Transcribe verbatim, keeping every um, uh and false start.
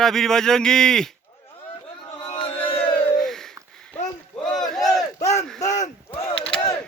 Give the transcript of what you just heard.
Veer Bajrangi.